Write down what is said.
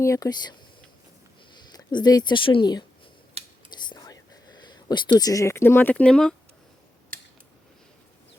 Якось здається, що ні. Не знаю. Ось тут же як нема, так нема.